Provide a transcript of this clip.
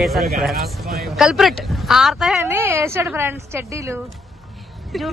Culprit ఆడతాయని వేసాడు friends చెడ్డీలు.